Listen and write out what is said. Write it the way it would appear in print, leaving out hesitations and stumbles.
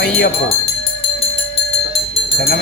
അയ്യപ്പോ.